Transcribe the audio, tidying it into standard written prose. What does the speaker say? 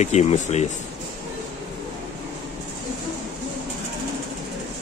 Какие мысли есть?